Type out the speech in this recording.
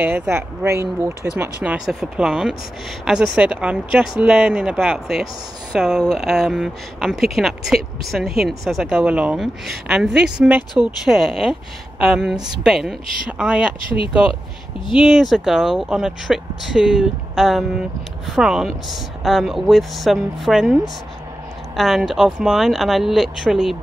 That rainwater is much nicer for plants. As I said, I'm just learning about this, so I'm picking up tips and hints as I go along. And this metal chair bench I actually got years ago on a trip to France with some friends and of mine, and I literally